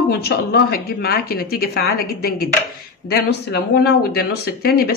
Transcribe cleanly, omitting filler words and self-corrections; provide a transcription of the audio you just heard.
وان شاء الله هتجيب معاكي نتيجة فعاله جدا جدا. ده نص ليمونه وده النص التاني. بس.